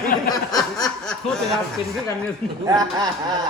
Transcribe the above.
โทษไปรับเป็นคือกันเนี่ย